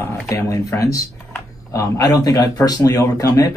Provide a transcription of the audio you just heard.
family and friends. I don't think I've personally overcome it.